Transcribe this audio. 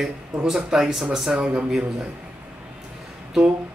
और हो सकता है कि समस्याएं और गंभीर हो जाएंगी। तो।